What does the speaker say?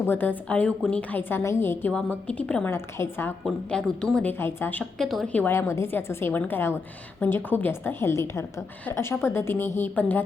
सोबतच अळीव कुणी खायचा नाही आहे किंवा मग किती प्रमाणात खायचा, कोणत्या ऋतूमध्ये खायचा, शक्यतोवर हिवाळ्यामध्येच याचं सेवन करावं म्हणजे खूप जास्त हेल्दी ठरतं. तर अशा पद्धतीने ही 15